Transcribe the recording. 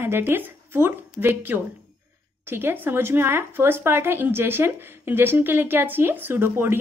That is food vacuole. ठीक है, समझ में आया? फर्स्ट पार्ट है इंजेशन। इंजेशन के लिए क्या चाहिए? सूडोपोडिया।